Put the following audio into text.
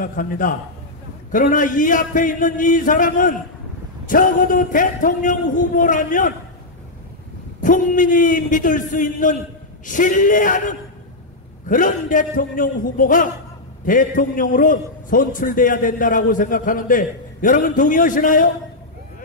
생각합니다. 그러나 이 앞에 있는 이 사람은 적어도 대통령 후보라면 국민이 믿을 수 있는 신뢰하는 그런 대통령 후보가 대통령으로 선출돼야 된다라고 생각하는데 여러분 동의하시나요?